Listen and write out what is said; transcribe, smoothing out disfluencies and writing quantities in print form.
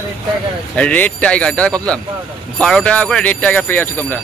Red tiger দাদা কত দাম? 12 টাকা করে রেড টাইগার পেয়ে যাচ্ছ তোমরা।